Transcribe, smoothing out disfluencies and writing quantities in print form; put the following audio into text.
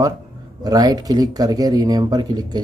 और right click करके rename पर क्लिक।